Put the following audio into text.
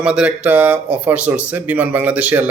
আমাদের একটা অফার চলছে বিমান বাংলাদেশ।